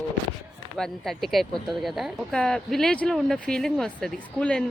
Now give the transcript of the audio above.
1:30కి అయిపోతుంది కదా. ఒక విలేజ్లో ఉన్న ఫీలింగ్ వస్తుంది. స్కూల్.